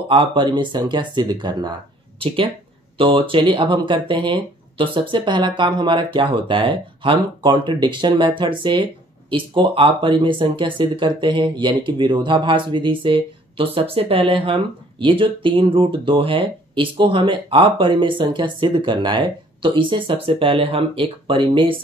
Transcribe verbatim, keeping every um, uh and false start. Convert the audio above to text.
अपरिमेय संख्या सिद्ध करना। ठीक है, तो चलिए अब हम करते हैं। तो सबसे पहला काम हमारा क्या होता है, हम कॉन्ट्रडिक्शन मेथड से इसको अपरिमेय संख्या सिद्ध करते हैं, यानी कि विरोधाभास विधि से। तो सबसे पहले हम ये जो तीन रूट दो है इसको हमें अपरिमेय संख्या सिद्ध करना है, तो इसे सबसे पहले हम एक परिमेय।